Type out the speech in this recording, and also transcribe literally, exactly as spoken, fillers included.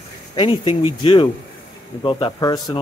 Anything we do in both our personal